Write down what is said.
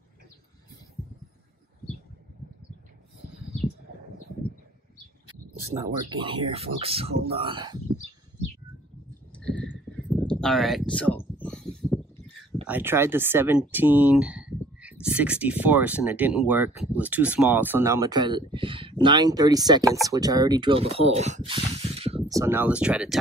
It's not working here, folks. Hold on. All right, so I tried the 17/64 and it didn't work. It was too small. So now I'm gonna try the 9/32, which I already drilled a hole. So now let's try to tap.